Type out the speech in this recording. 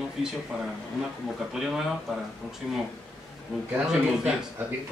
Oficio para una convocatoria nueva para los próximos días.